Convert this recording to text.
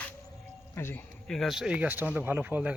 এই যে এই গাছটার মধ্যে ভালো ফল দেখা।